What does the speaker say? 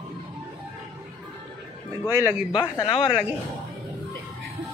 Nagway lagi ba? Tanawar lagi.